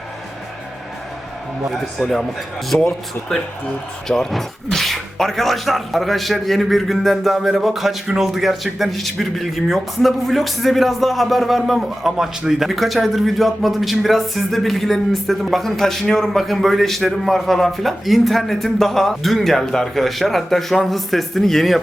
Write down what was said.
Yedik golü amık. Zort. Cart. Arkadaşlar, yeni bir günden daha merhaba. Kaç gün oldu gerçekten hiçbir bilgim yok. Aslında bu vlog size biraz daha haber vermem amaçlıydı. Birkaç aydır video atmadığım için biraz siz de bilgilenin istedim. Bakın taşınıyorum, bakın böyle işlerim var falan filan. İnternetim daha dün geldi arkadaşlar. Hatta şu an hız testini yeni yapıyorum.